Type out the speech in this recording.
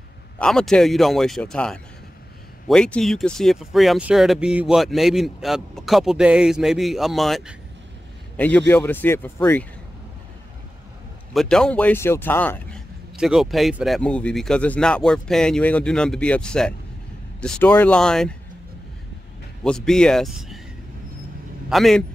I'm going to tell you, don't waste your time. Wait till you can see it for free. I'm sure it'll be, what, maybe a couple days, maybe a month, and you'll be able to see it for free. But don't waste your time to go pay for that movie, because it's not worth paying. You ain't going to do nothing but be upset. The storyline was BS.